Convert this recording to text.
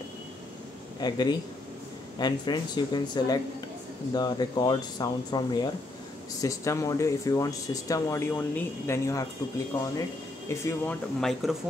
Agree. And friends, you can select the record sound from here. System audio, if you want system audio only, then you have to click on it. If you want microphone